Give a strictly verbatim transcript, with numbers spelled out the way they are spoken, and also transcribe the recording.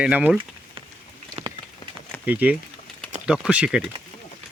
এনামুল, এই যে দক্ষ শিকারী।